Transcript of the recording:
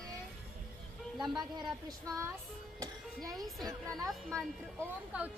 लंबा गहरा प्रश्वास। यहीं से प्रणव मंत्र ओम का।